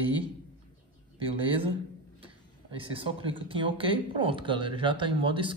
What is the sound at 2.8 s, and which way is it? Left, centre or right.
Speech, right.